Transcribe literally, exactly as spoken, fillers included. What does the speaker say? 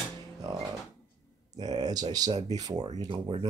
Uh, as I said before, you know, we're not.